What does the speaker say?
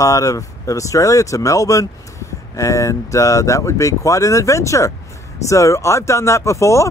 Part of Australia, to Melbourne, and that would be quite an adventure. So I've done that before.